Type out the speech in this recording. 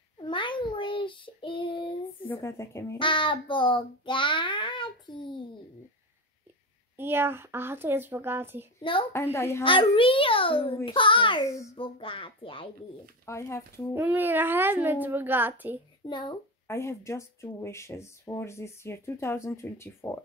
My wish is Look at the camera. A Bugatti. Yeah, a Hot Wheels Bugatti. No, And I have a real car Bugatti, I mean. I have two. You mean a helmet Bugatti? No. I have just two wishes for this year, 2024.